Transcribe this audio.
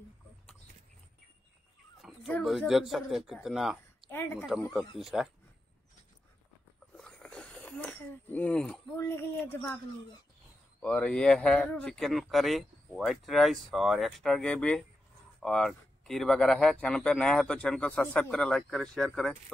तो भाई देख सकते हैं कितना मोटा मोटा पीस है। बोलने के लिए जवाब नहीं है। और ये है chicken curry, white rice और एक्स्ट्रा ग्रेवी और खीर वगैरह है। चैनल पे नया है तो चैनल को सब्सक्राइब करें, लाइक करें, शेयर करें।